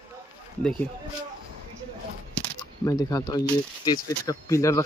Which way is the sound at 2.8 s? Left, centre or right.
Centre.